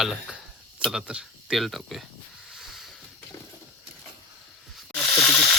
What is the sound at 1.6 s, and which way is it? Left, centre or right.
Speech, centre.